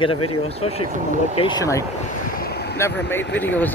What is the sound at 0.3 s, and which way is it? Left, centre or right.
Speech, left.